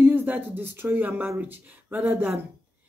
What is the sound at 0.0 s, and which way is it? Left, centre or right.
Speech, right.